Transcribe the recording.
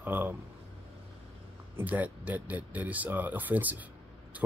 That is offensive.